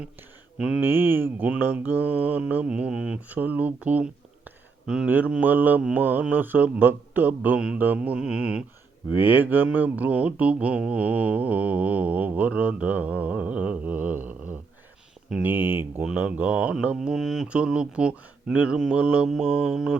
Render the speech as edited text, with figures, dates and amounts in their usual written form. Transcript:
నీ గుణగానమున్ సలుపు నిర్మల మానస భక్త బృందమున్ వేగమె బ్రోతుమో వరదా. నీ గుణగానమున్ సలుపు నిర్మల మానస.